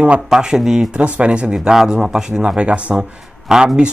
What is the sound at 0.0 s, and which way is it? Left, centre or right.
Speech, centre.